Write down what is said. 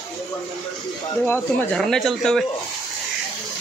देखो तुम्हें झरने चलते हुए।